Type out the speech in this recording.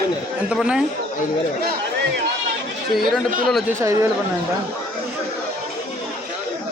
ఎంత పడినాయి? సో ఈ రెండు పిల్లలు వచ్చేసి 5,000 పడినాయంట.